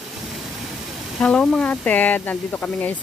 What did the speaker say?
Hello mga ated, nandito kami ngayon.